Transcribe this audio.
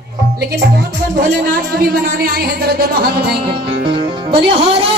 लेकिन कौन कौन भोलेनाथ को भी मनाने आए हैं, जरा दोनों हाथ उठाएंगे, बोलिए हर।